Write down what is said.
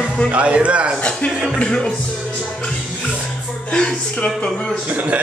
Jajamän. Skrattade du?